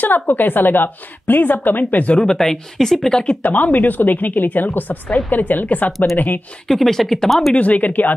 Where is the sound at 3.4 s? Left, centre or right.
Left.